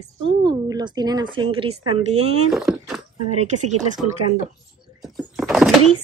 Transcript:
Los tienen así en gris también. A ver, hay que seguirles esculcando. Gris.